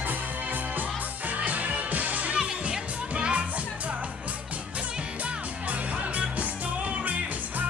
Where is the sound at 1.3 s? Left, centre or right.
Right.